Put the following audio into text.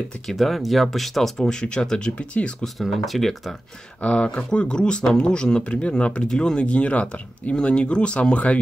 Опять-таки, да, я посчитал с помощью чата GPT, искусственного интеллекта, какой груз нам нужен, например, на определенный генератор. Именно не груз, а маховик.